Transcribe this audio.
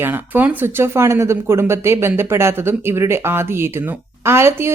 Phone switch off ആണെന്നതും കുടുംബത്തെ ബന്ധപ്പെടാത്തതും ഇവരുടെ ആദിയേറ്റുന്നു. ആലത്തിയൂർ.